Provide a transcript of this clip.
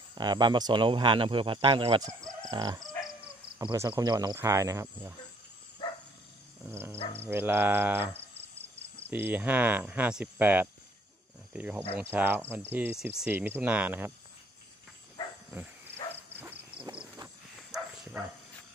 บ้านปักสนลำพานอำเภอผาตั้งจังหวัด อำเภอสังคมจังหวัดหนองคายนะครับ เวลา ตี 5:58 ตี 6 โมงเช้าวันที่ 14 มิถุนายนนะครับ